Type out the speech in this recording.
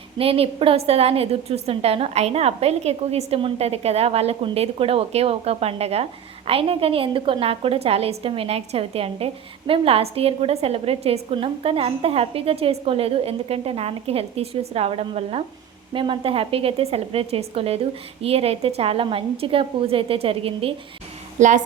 నేను ఎప్పుడు వస్తుందా అని ఎదురు చూస్తుంటాను. అయినా అబ్బాయిలకి ఎక్కువగా ఇష్టం ఉంటుంది కదా, వాళ్ళకు ఉండేది కూడా ఒకే ఒక పండగ. అయినా కానీ ఎందుకో నాకు కూడా చాలా ఇష్టం వినాయక చవితి అంటే. మేము లాస్ట్ ఇయర్ కూడా సెలబ్రేట్ చేసుకున్నాం, కానీ అంత హ్యాపీగా చేసుకోలేదు. ఎందుకంటే నాన్నకి హెల్త్ ఇష్యూస్ రావడం వల్ల మేము అంత హ్యాపీగా అయితే సెలబ్రేట్ చేసుకోలేదు. ఈ ఇయర్ అయితే చాలా మంచిగా పూజ అయితే జరిగింది. లాస్ట్.